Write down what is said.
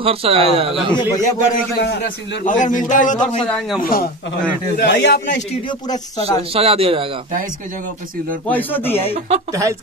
घर सजाया जाएगा। भैया बोल रहे हैं कि अगर मिलता होगा तो सजाएंगे हम लोग। भैया अपना स्टूडियो पूरा सजा दिया जाएगा। टाइल्स के जगह पे सिल्वर पैसों दिया। टाइल्स।